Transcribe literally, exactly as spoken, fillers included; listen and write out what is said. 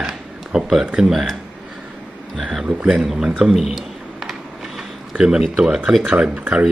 พอเปิดขึ้นมานะครับลูกเล่นของมันก็มี คือมันมีตัวเขาเรียกคา